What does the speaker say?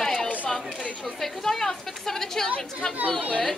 Barkham Village Hall. So could I ask for some of the children to come forward?